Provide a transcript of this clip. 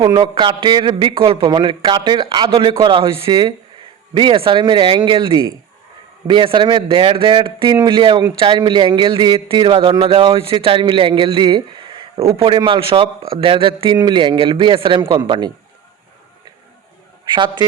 পূর্ণ কাঠের বিকল্প, মানে কাঠের আদলে করা হয়েছে বিএসআরএম এর অ্যাঙ্গেল দিয়ে। বিএসআরএম এর 1.5 1.5 3 মিলি এবং 4 মিলি অ্যাঙ্গেল দিয়ে তীর বা ধর্না দেওয়া হয়েছে 4 মিলি অ্যাঙ্গেল দিয়ে। উপরে মাল সব 1.5 1.5 3 milli angle, BSRM company. সাথে।